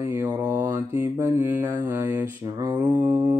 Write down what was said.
بل لا يشعرون.